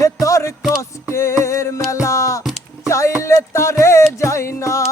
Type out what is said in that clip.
তোর কষ্টের মেলা, চাইলে তারে যাই না।